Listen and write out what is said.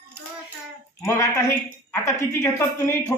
मग आता हे आता किती घेतात तुम्ही?